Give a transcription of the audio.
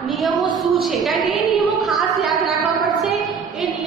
નિયમો શું છે, કારણ કે એ નિયમો ખાસ યાદ રાખવા પડશે. એ.